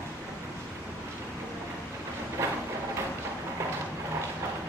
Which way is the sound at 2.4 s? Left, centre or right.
Right.